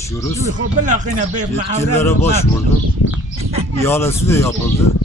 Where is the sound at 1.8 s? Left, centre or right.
Centre.